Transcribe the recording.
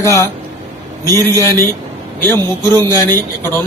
మీరు గాని మేము ముగ్గురం గాని ఇక్కడ.